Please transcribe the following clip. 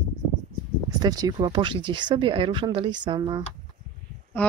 Stefcio i Kuba poszli gdzieś sobie, a ja ruszam dalej sama.